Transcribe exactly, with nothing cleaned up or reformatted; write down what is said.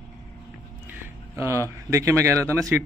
देखिए मैं कह रहा था ना सीट।